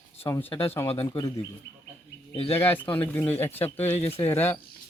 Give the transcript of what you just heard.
সমস্যাটা সমাধান করে দিব। এই জায়গায় আজকে অনেক দিন, এক সপ্তাহ হয়ে গেছে, এরা।